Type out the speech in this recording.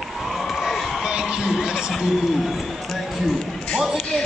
Thank you, merci beaucoup. Thank you. Once again.